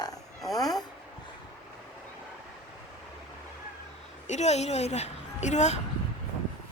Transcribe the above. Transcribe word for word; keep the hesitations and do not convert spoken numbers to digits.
어? 이리 와, 이리 와, 이리 와, 이리 와.